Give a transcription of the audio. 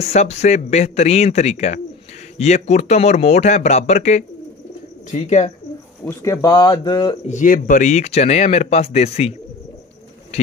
सबसे बेहतरीन तरीका है। ये कुर्तम और मोठ हैं बराबर के, ठीक है। उसके बाद ये बारीक चने हैं मेरे पास देसी।